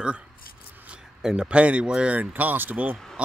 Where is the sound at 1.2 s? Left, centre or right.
Centre.